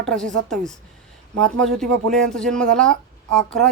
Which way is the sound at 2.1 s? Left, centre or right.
Centre.